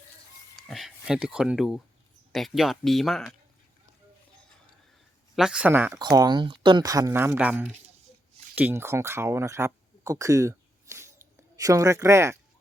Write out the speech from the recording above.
ให้ทุกคนดูแตกยอดดีมาก ลักษณะของต้นพันธุ์น้ำดำ กิ่งของเขานะครับ ก็คือ ช่วงแรกๆ